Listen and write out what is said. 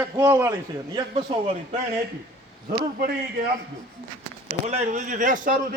100 વાળી છે અને એક 200 વાળી, ત્રણ આપી. જરૂર પડી કે આપજો. ઓલા રેસ સારું.